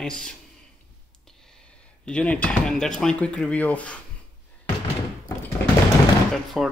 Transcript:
Nice unit, and that's my quick review of Thetford